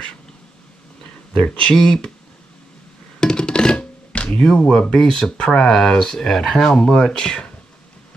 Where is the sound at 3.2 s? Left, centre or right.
Left.